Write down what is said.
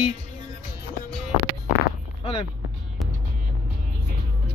Oh nee.